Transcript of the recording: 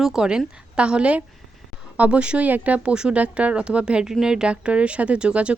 করেন, তাহলে অবশ্যই একটা পশু ডাক্তার অথবা ভেটেরিনারি ডাক্তারের সাথে যোগাযোগ।